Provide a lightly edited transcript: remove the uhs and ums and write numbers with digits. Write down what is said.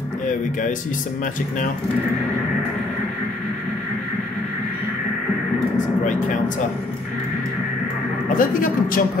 There we go. Let's use some magic now. That's a great counter. I don't think I can jump